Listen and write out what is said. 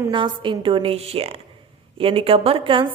Timnas Indonesia yang dikabarkan